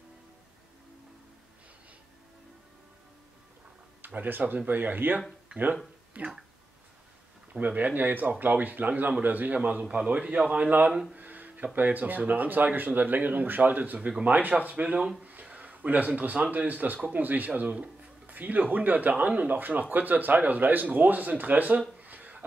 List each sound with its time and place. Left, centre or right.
4.0 s speech: right
7.5 s a man's voice: right
10.9 s speech: centre
11.1 s a man's voice: right